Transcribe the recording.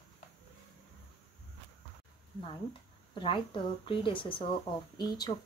Ninth, write the predecessor of each of